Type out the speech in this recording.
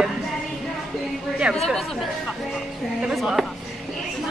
Yeah, it was good. There was a bit of fuss. There was what?